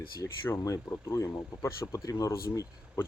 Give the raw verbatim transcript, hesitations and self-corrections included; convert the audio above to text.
Якщо ми протруємо, по-перше, потрібно розуміти, от.